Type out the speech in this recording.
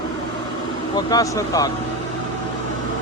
Поки що так.